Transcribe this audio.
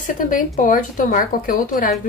Você também pode tomar qualquer outro horário do